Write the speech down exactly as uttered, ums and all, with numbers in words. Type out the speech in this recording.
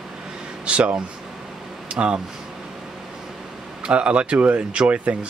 So, um, I, I like to enjoy things.